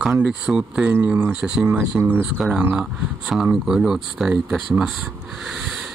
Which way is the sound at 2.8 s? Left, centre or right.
Centre.